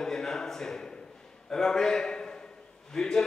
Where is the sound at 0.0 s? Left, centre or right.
Centre.